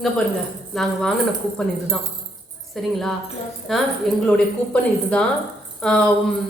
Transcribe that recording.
இங்கே பாருங்க, நாங்கள் வாங்கின கூப்பன் இதுதான், சரிங்களா? எங்களுடைய கூப்பன் இதுதான்.